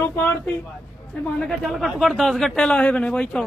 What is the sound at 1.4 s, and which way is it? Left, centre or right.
Speech, centre.